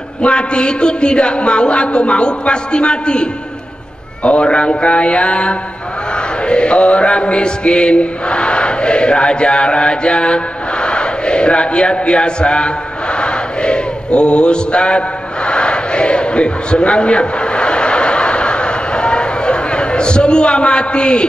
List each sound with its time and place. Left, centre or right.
0.2 s a woman's voice: left
6.4 s mantra: left